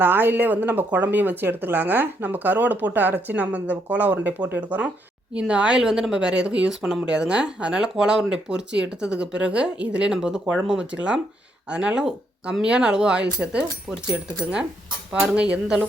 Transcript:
ஆயிலே வந்து நம்ம குழம்பையும் வச்சு எடுத்துக்கலாங்க. நம்ம கருவாடு போட்டு அரைச்சி நம்ம இந்த கோலா உருண்டை போட்டு எடுக்கிறோம். இந்த ஆயில் வந்து நம்ம வேறு எதுக்கும் யூஸ் பண்ண முடியாதுங்க. அதனால் கோலா உருண்டை பொரித்து எடுத்ததுக்கு பிறகு இதிலே நம்ம வந்து குழம்பும் வச்சுக்கலாம். அதனால் கம்மியான அளவு ஆயில் சேர்த்து பொரித்து எடுத்துக்கோங்க. பாருங்கள் எந்த அளவுக்கு.